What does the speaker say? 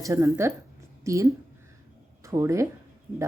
त्याच्यानंतर 3 थोडे.